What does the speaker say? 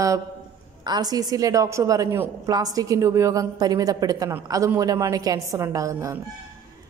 RCCയിലെ doctor പറഞ്ഞു പ്ലാസ്റ്റിക്കിന്റെ ഉപയോഗം പരിമിതപ്പെടുത്തണം, അതുമൂലമാണ് ക്യാൻസർ ഉണ്ടാകുന്നതെന്ന്.